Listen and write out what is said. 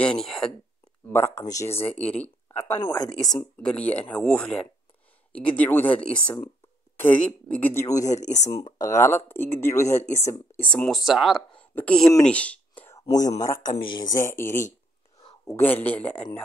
جاني حد برقم جزائري عطاني واحد الاسم، قال لي أنا هو فلان. يقد يعود هذا الاسم كذب، يقد يعود هذا الاسم غلط، يقد يعود هذا الاسم اسم مستعار، ما كيهمنيش، مهم رقم جزائري. وقال لي على انه.